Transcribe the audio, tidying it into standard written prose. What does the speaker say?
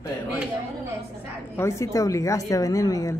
Hoy sí te obligaste a venir, Miguel.